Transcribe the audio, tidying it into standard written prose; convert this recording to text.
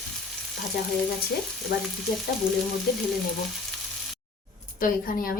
ভাজা হয়ে গেছে, এবার এটিকে একটা বোলের মধ্যে ঢেলে নেব। তো এখানে আমি